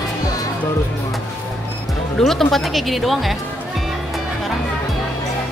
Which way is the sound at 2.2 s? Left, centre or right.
Centre.